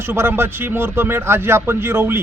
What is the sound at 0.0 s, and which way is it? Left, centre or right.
Speech, centre.